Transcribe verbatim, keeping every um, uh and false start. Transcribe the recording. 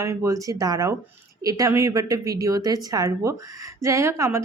আমি বলছি দাঁড়াও, এটা আমি এবারটা ভিডিওতে ছাড়বো। যাই হোক, আমাদের।